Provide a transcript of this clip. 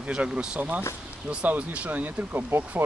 Wieża Grussona. Zostały zniszczone nie tylko